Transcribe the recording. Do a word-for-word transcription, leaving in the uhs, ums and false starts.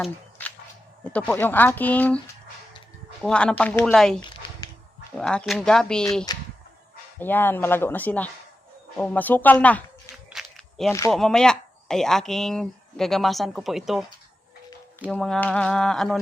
Ito po yung aking kuhaan ng panggulay. Yung aking gabi. Ayan, malago na sila. Oh, masukal na. Ayan po, mamaya ay aking gagamasan ko po ito. Yung mga ano.